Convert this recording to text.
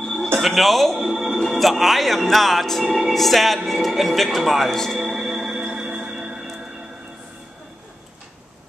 The no, the I am not saddened and victimized.